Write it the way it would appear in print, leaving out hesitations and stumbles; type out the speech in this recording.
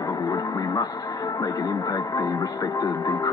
Neighbourhood. We must make an impact, be respected, be